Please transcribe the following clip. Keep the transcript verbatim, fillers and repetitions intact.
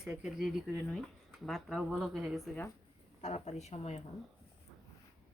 Ready করে নই, ভাতটাও বলক হয়ে গেছে গা, তাড়াতাড়ি সময় এখন।